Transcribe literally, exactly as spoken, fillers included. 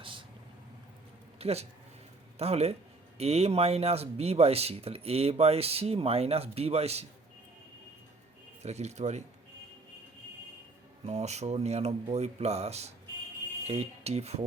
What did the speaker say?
ঠিক আছে? তাহলে A minus B by C, তাহলে A by C minus B by C, তাহলে কী লিখতে পারি? নশো নিরানব্বই plus eighty four.